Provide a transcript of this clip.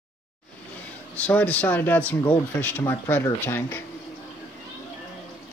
So I decided to add some goldfish to my predator tank.